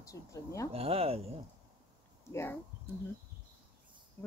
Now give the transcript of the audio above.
Children, yeah? Ah, yeah. Yeah.